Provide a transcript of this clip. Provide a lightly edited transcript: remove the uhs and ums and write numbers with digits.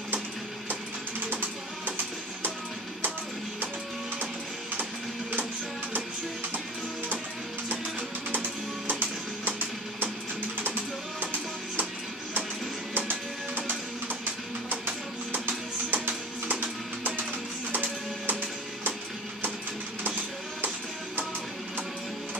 The imposters run the show. They'll try to trick you into no more trick. Oh, don't you listen to them say. Shush them all.